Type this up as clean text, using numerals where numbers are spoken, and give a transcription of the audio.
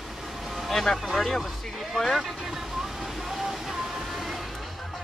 AM/FM radio with CD player.